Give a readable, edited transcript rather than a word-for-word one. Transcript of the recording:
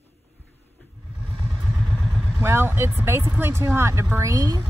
Well, it's basically too hot to breathe.